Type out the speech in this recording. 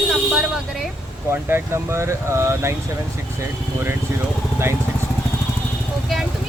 Number वगैरे? Contact number 9768480962. Okay, आणि तुम्ही